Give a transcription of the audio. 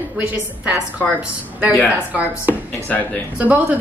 Which is fast carbs, very fast carbs. Exactly. So both of